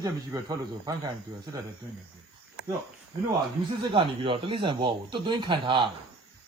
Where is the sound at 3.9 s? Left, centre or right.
Centre.